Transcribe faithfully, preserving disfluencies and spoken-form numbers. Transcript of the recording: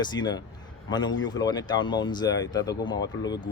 Sina mana unyo fela wane town ma unza tata go ma wapelo.